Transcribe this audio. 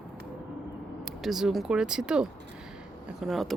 একটু জুম করেছি তো এখন আর অত।